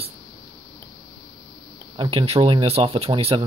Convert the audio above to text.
I'm controlling this off a 27